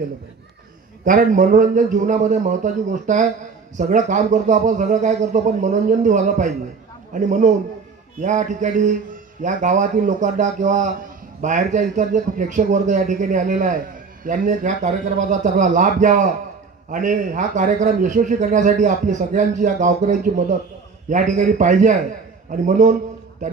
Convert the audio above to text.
केलं पाहिजे, कारण मनोरंजन जीवनामध्ये महत्त्वाची गोष्ट आहे. सगळं काम करतो आपण, सगळं काय करतो, पण मनोरंजन बी व्हायला पाहिजे. आणि म्हणून या ठिकाणी या गावातील लोकांना किंवा बाहेरच्या इतर जे प्रेक्षक वर्ग या ठिकाणी आलेला आहे यांनी या कार्यक्रमाचा चांगला लाभ घ्यावा आणि हा कार्यक्रम यशस्वी करण्यासाठी आपली सगळ्यांची या गावकऱ्यांची मदत या ठिकाणी पाहिजे आहे. आणि म्हणून.